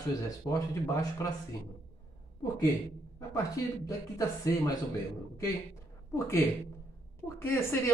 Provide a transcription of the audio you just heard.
Suas respostas de baixo para cima. Por quê? A partir daqui da C, mais ou menos, ok? Por quê? Porque seria